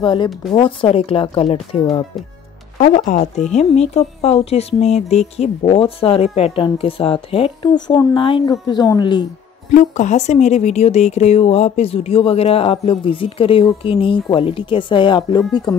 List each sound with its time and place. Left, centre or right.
0.0 s a woman's voice: centre
0.3 s a woman's voice: centre
0.6 s a woman's voice: centre